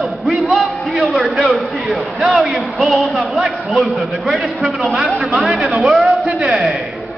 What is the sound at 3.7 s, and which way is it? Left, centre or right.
A man's voice, centre.